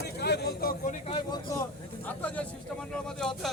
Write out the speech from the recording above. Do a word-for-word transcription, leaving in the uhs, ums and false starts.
काय बोलतो, कोणी काय बोलतो. आता जे शिष्टमंडळामध्ये होतं.